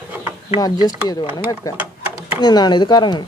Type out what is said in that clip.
ഒന്ന് അഡ്ജസ്റ്റ് ചെയ്ത് വേണം വെക്കാൻ. നിന്നാണ് ഇത് കറങ്ങുന്നത്.